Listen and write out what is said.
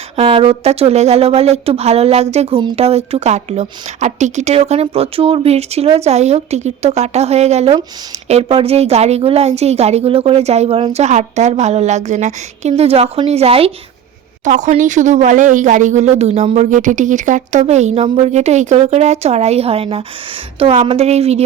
রোদটা চলে গেল বলে একটু ভালো লাগছে, ঘুমটাও একটু কাটলো। আর টিকিটের ওখানে প্রচুর ভিড় ছিল, যাই হোক টিকিট তো কাটা হয়ে গেল। এরপর যে এই গাড়িগুলো আনছি, এই গাড়িগুলো করে যাই, বরঞ্চ হাঁটতে আর ভালো লাগছে না। কিন্তু যখনই যাই তখনই শুধু বলে এই গাড়িগুলো 2 নম্বর গেটে টিকিট কাটতে হবে, এই নম্বর গেটে, এই করে করে আর চড়াই হয় না। তো আমাদের এই ভিডিও।